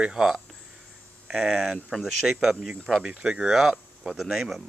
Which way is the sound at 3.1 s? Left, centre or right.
Centre.